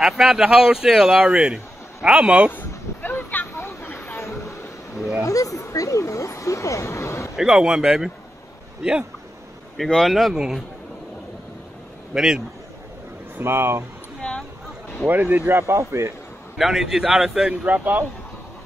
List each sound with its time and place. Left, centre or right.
0.0 s a man's voice: centre
2.2 s speech: centre
2.5 s a sound: left
5.2 s speech: left
7.3 s a man's voice: centre
9.8 s speech: centre
12.1 s a man's voice: centre
13.4 s speech: right
15.0 s speech: right
15.6 s speech: right
16.5 s a man's voice: centre
17.6 s speech: right